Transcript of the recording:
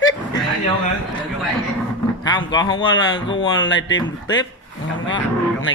Không, con không có livestream trực tiếp, không có. Này.